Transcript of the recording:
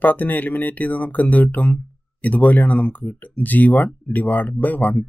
അപ്പോൾ അതിനെ എലിമിനേറ്റ് ചെയ്താൽ നമുക്ക് എന്ത് കിട്ടും? ഇതുപോലെയാണ് നമുക്ക് കിട്ടുക, G1 divided by 1.